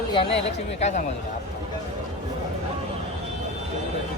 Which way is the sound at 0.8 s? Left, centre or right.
Left.